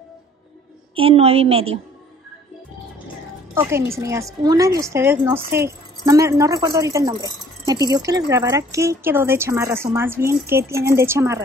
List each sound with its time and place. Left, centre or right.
0.9 s a woman's voice: centre
3.5 s a woman's voice: centre